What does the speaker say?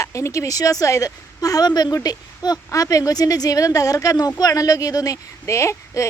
എനിക്ക് വിശ്വാസമായത്. പാവം പെൺകുട്ടി. ഓ, ആ പെങ്കൊച്ചിന്റെ ജീവിതം തകർക്കാൻ നോക്കുവാണല്ലോ ഗീതു നീ. ദേ.